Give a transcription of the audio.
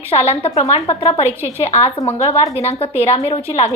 शालांत प्रमाणपत्र परीक्षेचे आज मंगळवार दिनांक 13 मे रोजी लागले.